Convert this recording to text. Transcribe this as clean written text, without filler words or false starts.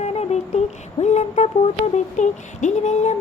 నానబెట్టి ఒళ్ళంతా పూత పెట్టి నిలువెల్ల.